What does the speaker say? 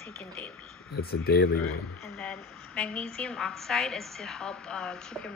Taken daily. That's a daily one. And then magnesium oxide is to help keep your